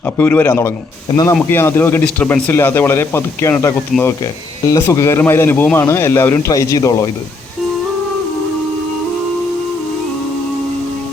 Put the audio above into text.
അപ്പോൾ ഇവർ വരാൻ തുടങ്ങും. എന്നാൽ നമുക്ക് യാതൊരു വക ഡിസ്റ്റർബൻസ് ഇല്ലാതെ വളരെ പതുക്കെയാണ് കേട്ടോ കൊത്തുന്നതൊക്കെ. നല്ല സുഖകരമായ അനുഭവമാണ്. എല്ലാവരും ട്രൈ ചെയ്തോളൂ ഇത്.